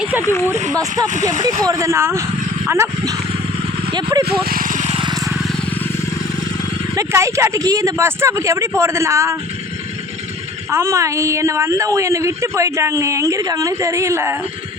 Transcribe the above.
கைகாட்டி ஊருக்கு பஸ் ஸ்டாப்புக்கு எப்படி போகிறதுண்ணா? அண்ணா எப்படி இந்த கைகாட்டிக்கு இந்த பஸ் ஸ்டாப்புக்கு எப்படி போகிறதுண்ணா? ஆமாம், என்னை வந்தவங்க என்னை விட்டு போயிட்டாங்க. எங்கே இருக்காங்கன்னு தெரியல.